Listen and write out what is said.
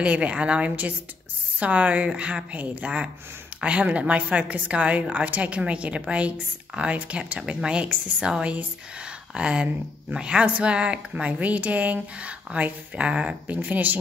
Leave it, and I'm just so happy that I haven't let my focus go. I've taken regular breaks. I've kept up with my exercise, my housework, my reading. I've been finishing.